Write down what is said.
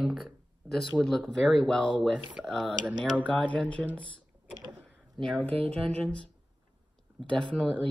This would look very well with the narrow gauge engines. Definitely.